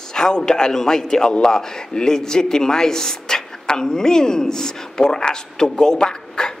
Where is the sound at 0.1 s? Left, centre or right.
Centre.